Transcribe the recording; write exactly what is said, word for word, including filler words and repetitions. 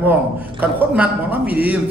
มองคันคนมักหมอลำอีหลี